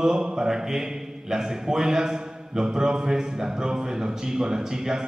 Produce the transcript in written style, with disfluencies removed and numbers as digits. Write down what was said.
Para que las escuelas, los profes, las profes, los chicos, las chicas.